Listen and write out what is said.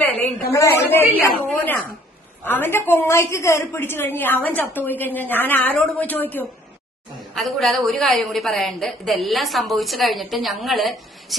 വിലയുണ്ട്. മോനാ, അവന്റെ കൊങ്ങായിക്ക് കയറി പിടിച്ചു കഴിഞ്ഞ് അവൻ ചത്തുപോയി കഴിഞ്ഞാൽ ഞാൻ ആരോട് പോയി ചോദിക്കും? അതുകൂടാതെ ഒരു കാര്യം കൂടി പറയാനുണ്ട്. ഇതെല്ലാം സംഭവിച്ചു കഴിഞ്ഞിട്ട് ഞങ്ങള്.